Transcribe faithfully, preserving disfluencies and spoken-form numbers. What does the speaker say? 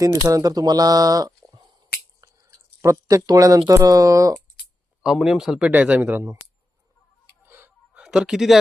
तीन दिवसानंतर तुम्हाला प्रत्येक तोळ्यानंतर अमोनियम सल्फेट द्यायचा आहे मित्रांनो. तर किती द्यायचं?